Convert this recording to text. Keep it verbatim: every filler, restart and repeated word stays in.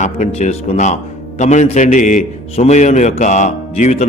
జ్ఞాపకం చేసుకుందాం. గమనించండి, సుమెయోను యొక్క జీవితం.